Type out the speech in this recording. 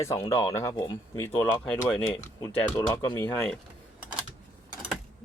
2 ดอกนะครับผมมีตัวล็อกให้ด้วยนี่กุญแจตัวล็อกก็มีให้